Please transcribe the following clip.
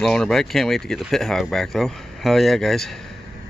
Loaner bike. Can't wait to get the Pit Hog back though. Oh yeah, guys.